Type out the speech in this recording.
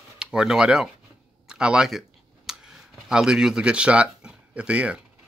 Or no, I don't. I like it. I'll leave you with a good shot at the end.